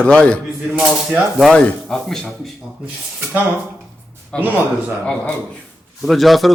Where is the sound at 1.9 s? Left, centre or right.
Centre.